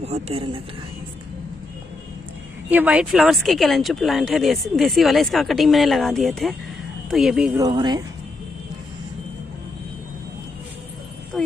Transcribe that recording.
बहुत प्यारा लग रहा है इसका। ये वाइट फ्लावर्स के कैलेंचो प्लांट है, देसी वाला, इसका कटिंग मैंने लगा दिए थे तो ये भी ग्रो हो रहे हैं। तो।